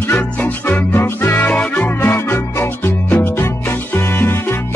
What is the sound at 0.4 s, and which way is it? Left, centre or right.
Music, left.